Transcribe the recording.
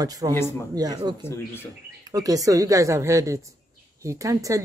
From Yes, ma'am. Yes, ma'am. Yeah, okay. So we do so. Okay, so you guys have heard it. He can't tell.